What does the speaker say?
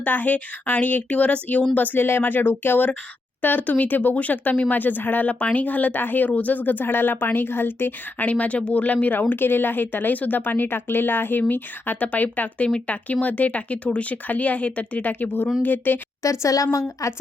आहे आणि एकटीवरच येऊन बसलेलं आहे माझ्या डोक्यावर. तर तुम्ही इथे बघू शकता, मी माझ्या झाडाला पाणी घालत आहे. रोजच झाडाला पाणी घालते आणि माझ्या बोरला मी राऊंड केलेला आहे, त्यालाही सुद्धा पाणी टाकलेलं आहे. मी आता पाईप टाकते मी टाकीमध्ये. टाकी थोडीशी खाली आहे तर ती टाकी भरून घेते. तर चला मग आजचा.